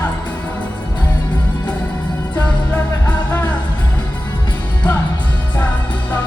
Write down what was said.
เธอเลยไปอาบน้ำ But ฉันต้อง